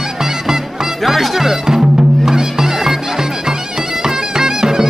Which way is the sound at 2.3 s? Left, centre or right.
Centre.